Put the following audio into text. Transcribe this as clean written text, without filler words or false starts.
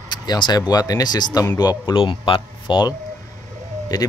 Yang saya buat ini sistem 24 volt. Jadi